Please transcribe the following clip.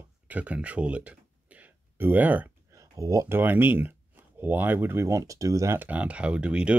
to control it. Uair, what do I mean? Why would we want to do that and how do we do